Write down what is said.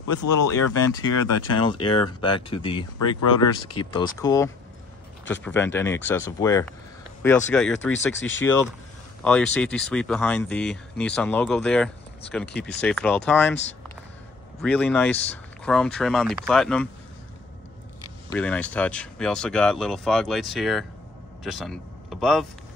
With a little air vent here that channels air back to the brake rotors to keep those cool, just prevent any excessive wear. We also got your 360 shield, all your safety sweep behind the Nissan logo there. It's going to keep you safe at all times. Really nice chrome trim on the Platinum. Really nice touch. We also got little fog lights here just on above.